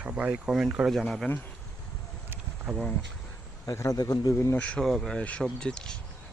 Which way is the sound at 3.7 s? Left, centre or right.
Left.